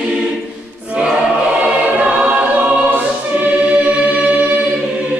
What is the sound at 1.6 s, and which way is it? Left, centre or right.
Choir, right.